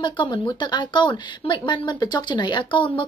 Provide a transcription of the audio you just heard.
មិនក៏មិនមួយទឹកឲ្យកូន មិនបានមិនបញ្ចុកចំណីឲ្យកូនមើល។